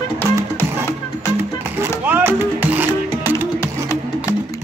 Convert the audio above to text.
One.